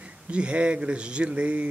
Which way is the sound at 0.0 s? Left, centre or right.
Right.